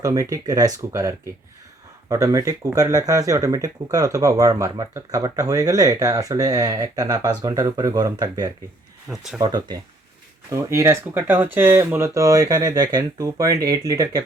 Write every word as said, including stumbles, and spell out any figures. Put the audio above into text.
Automatic rice cooker আর কি। Automatic cooker লেখা আছে, অটোমেটিক কুকার অথবা ওয়ার্মার, অর্থাৎ খাবারটা হয়ে গেলে এটা আসলে আহ, একটা না পাঁচ ঘন্টার উপরে গরম থাকবে আর কি আচ্ছা অটোতে। তো এই রাইস কুকারটা হচ্ছে মূলত এখানে দেখেন two point eight litre.